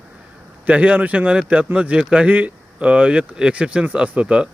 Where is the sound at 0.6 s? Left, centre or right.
Right.